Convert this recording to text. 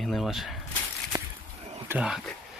Гнилач. Так.